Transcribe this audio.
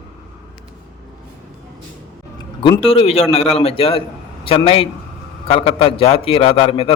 గుంటూరు, విజయవాడ నగరాల మధ్య చెన్నై కలకత్తా జాతీయ రహదారి మీద.